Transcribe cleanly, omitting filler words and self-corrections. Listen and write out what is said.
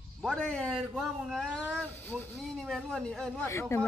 บ่ได้ความงานนี่ นี่แม่นวดนี่ เออ นวดเอา